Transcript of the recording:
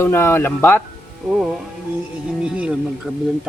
Na lambat. Oo, hinihil magkabilang.